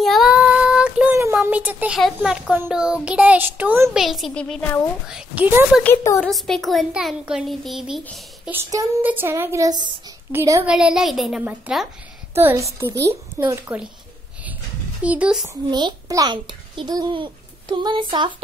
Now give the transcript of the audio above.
ಯಾವಾಗಲೂ ನಮ್ಮ ಮಮ್ಮಿ ಜೊತೆ ಹೆಲ್ಪ್ ಮಾಡಿಕೊಂಡು ಗಿಡ ಎಷ್ಟೊಂದು ಬೆಳೆಸಿದ್ದೀವಿ ನಾವು. ಗಿಡ ಬಗ್ಗೆ ತೋರಿಸ್ಬೇಕು ಅಂತ ಅಂದ್ಕೊಂಡಿದ್ದೀವಿ. ಎಷ್ಟೊಂದು ಚೆನ್ನಾಗಿರೋ ಗಿಡಗಳೆಲ್ಲ ಇದೆ ನಮ್ಮ ಹತ್ರ, ತೋರಿಸ್ತೀವಿ ನೋಡ್ಕೊಳ್ಳಿ. ಇದು ಸ್ನೇಕ್ ಪ್ಲಾಂಟ್. ಇದು ತುಂಬಾ ಸಾಫ್ಟ್.